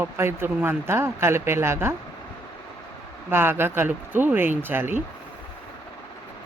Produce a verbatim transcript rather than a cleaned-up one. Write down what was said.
బొప్పాయి తురుము అంతా కలిపేలాగా బాగా కలుపుతూ వేయించాలి.